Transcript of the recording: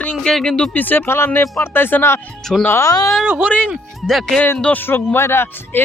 হরিণকে কিন্তু পিছে ফেলানো পারতেছে না সোনার হরিণ। দেখেন দর্শক ভাইরা।